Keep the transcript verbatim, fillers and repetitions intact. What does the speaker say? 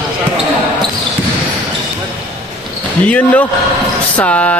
Yun no. Sa